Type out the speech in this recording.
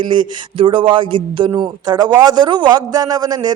ದೃಢವಾಗಿದ್ದನು. ತಡವಾದರೂ ವಾಗ್ದಾನವನ್ನು.